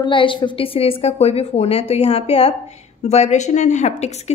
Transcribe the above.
Motorola Edge 50 series का कोई भी फ़ोन है तो यहाँ पे आप vibration and haptics की